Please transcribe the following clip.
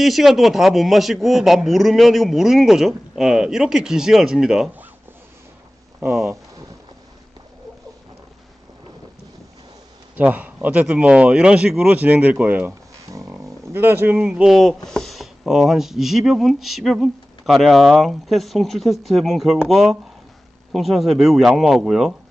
시간 동안 다 못 마시고 맛 모르면 이거 모르는 거죠. 이렇게 긴 시간을 줍니다. 자, 어쨌든 뭐 이런 식으로 진행될 거예요. 일단 지금 뭐 한 20여 분, 10여 분 가량 송출 테스트 해본 결과 송출 현상이 매우 양호하고요.